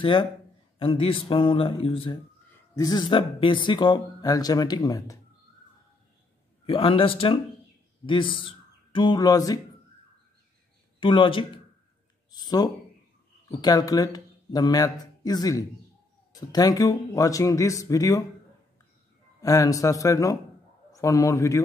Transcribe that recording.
Here and this formula use here. This is the basic of algebraic math. You understand this two logic, so you calculate the math easily. So thank you watching this video and subscribe now for more video.